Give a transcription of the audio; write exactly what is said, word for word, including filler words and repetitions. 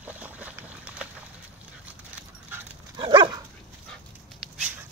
(no speech)